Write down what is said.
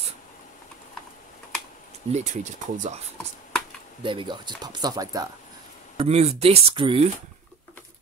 Literally just pulls off. Just, there we go, just pops off like that. Remove this screw.